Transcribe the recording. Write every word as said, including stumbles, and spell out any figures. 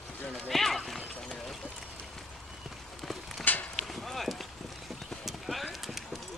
You don't have